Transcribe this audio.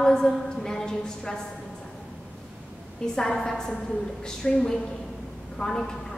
To managing stress and anxiety. These side effects include extreme weight gain, chronic